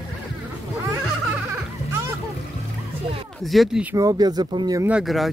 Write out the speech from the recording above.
Zjedliśmy obiad, zapomniałem nagrać.